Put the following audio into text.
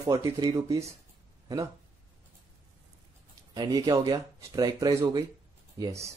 43 rupees, है ना। And ये क्या हो गया, स्ट्राइक प्राइस हो गई, यस।